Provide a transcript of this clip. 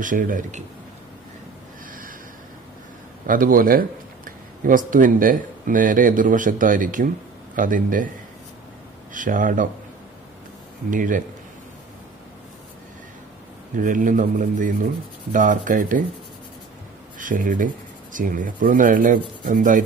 ഷെയ്ഡായിരിക്കും. അതുപോലെ ഈ വസ്തുവിന്റെ നേരെ എതിർവശത്തായിരിക്കും അതിന്റെ ഷാഡോ, നിഴൽ. നിഴലിന് നമ്മൾ എന്ത് ചെയ്യുന്നു? ഡാർക്കായിട്ട് ഷെയ്ഡ് ചെയ്യുന്നു. എപ്പോഴും നിഴൽ എന്തായി?